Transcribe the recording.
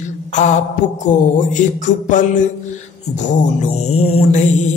आपको एक पल भूलूं नहीं।